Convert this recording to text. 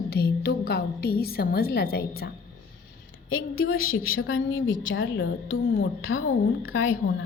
तो गावठी समजला जायचा. एक दिवस शिक्षकांनी विचारलं, तू मोठा होऊन काय होणार?